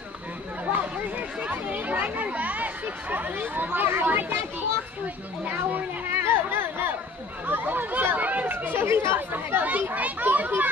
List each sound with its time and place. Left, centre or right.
0.7 s children playing: right
3.8 s speech: right
6.0 s chatter: right
7.4 s speech: right
8.7 s speech: right
9.6 s speech: right
10.2 s speech: right